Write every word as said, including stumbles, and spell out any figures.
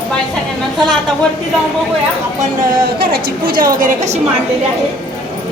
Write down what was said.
Bye सगळ्यांना. चला, आता वरती जाऊन बघूया आपण अं, घराची पूजा वगैरे कशी मांडलेली आहे.